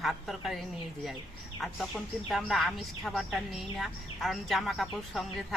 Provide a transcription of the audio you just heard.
ভাত তরকারি নিয়ে যাই। আর তখন কিন্তু আমরা আমিষ খাবারটা নিই না, কারণ জামা কাপড় সঙ্গে।